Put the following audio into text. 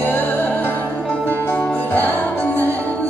What happened then?